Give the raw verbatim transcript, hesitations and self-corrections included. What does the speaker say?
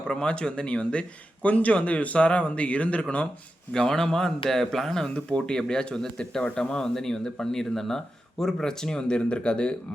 அப்புறமாச்சும் வந்து நீ வந்து கொஞ்சம் வந்து உஷாராக வந்து இருந்திருக்கணும். கவனமாக அந்த பிளானை வந்து போட்டு எப்படியாச்சும் வந்து திட்டவட்டமாக வந்து நீ வந்து பண்ணியிருந்தன்னா ஒரு பிரச்சனையும் வந்து இருந்திருக்காது.